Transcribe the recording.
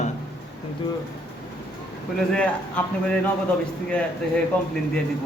কিন্তু বললো যে আপনি বলে নগদ অফিস থেকে দেখে কমপ্লেন দিয়ে দিব।